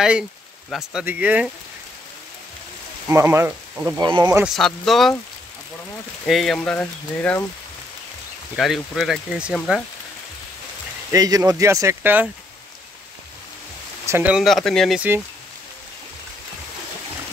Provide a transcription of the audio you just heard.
এই রাস্তা দিকে মামার, বড় মামার সাধ্য। এই আমরা যাইরাম, গাড়ি উপরে রেখে এসেছি আমরা। এই যে নদী আছে একটা, স্যান্ডেল হাতে নিয়ে নিছি।